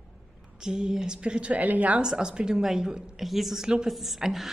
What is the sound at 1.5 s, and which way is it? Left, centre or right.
Speech, right.